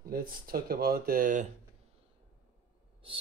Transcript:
Let's talk about the